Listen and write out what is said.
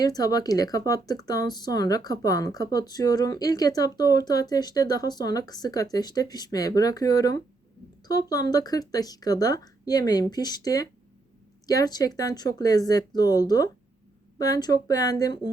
Bir tabak ile kapattıktan sonra kapağını kapatıyorum. İlk etapta orta ateşte, daha sonra kısık ateşte pişmeye bırakıyorum. Toplamda 40 dakikada yemeğim pişti. Gerçekten çok lezzetli oldu. Ben çok beğendim.